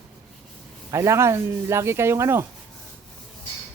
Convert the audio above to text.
Kailangan lagi kayong ano,